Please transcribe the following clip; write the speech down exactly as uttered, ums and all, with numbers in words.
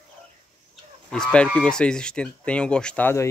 Espero que vocês tenham gostado aí.